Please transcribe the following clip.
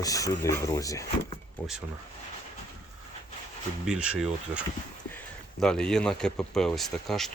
Ось сюди, друзі. Ось вона. Тут більший отвір. Далі є на КПП ось така штука.